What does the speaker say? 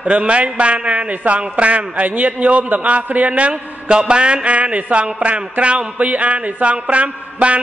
រមែងបានអានិសង្ស5 ហើយញាតិញោមទាំងអស់គ្នានឹងក៏បានអានិសង្ស5 ក្រៅអំពីអានិសង្ស5បាន។